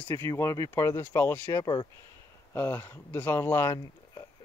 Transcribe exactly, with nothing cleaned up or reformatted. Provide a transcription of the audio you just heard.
If you want to be part of this fellowship or uh, this online.